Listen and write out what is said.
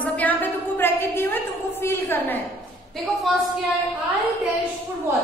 अब यहाँ पे तुमको ब्रैकेट दिए हुए, तुमको फील करना है। देखो फर्स्ट क्या है, I dash football.